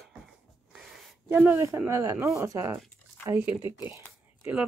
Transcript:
Ya no deja nada, ¿no? O sea, hay gente que lo